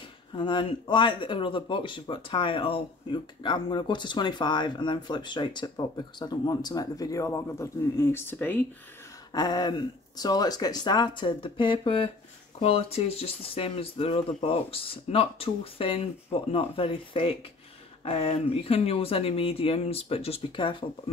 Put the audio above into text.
And then, like the other books, you've got title. I'm going to go to 25 and then flip straight to book because I don't want to make the video longer than it needs to be. So let's get started. The paper quality is just the same as the other books. Not too thin, but not very thick. You can use any mediums, but just be careful.